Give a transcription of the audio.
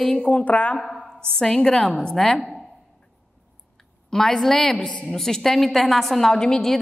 Encontrar 100 gramas, né? Mas lembre-se, no Sistema Internacional de Medida,